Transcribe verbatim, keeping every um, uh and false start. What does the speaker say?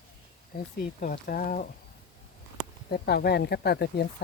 ได้สี่ตัวเจ้า ได้ปลาแว่นกับปลาตะเพียน